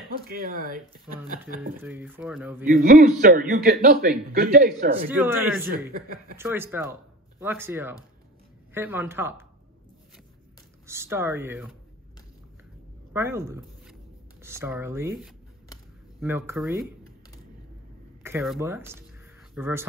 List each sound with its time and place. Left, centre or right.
0.3 s a man's voice: right
1.8 s speech: centre
2.7 s a man's voice: right
5.0 s speech: centre
10.9 s speech: centre
13.1 s speech: centre
18.2 s speech: centre